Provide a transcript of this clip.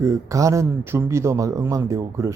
가는 준비도 막 엉망되고 그럴.